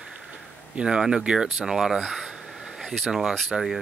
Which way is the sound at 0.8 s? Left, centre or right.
Centre.